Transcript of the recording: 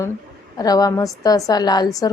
रवा मस्त असा लालसर.